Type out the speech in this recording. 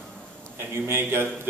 And you may get